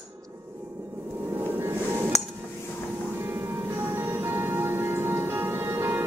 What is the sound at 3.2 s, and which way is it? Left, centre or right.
Music, right.